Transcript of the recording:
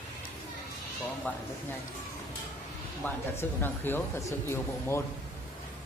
Có bạn rất nhanh. Bạn thật sự năng khiếu, thật sự yêu bộ môn.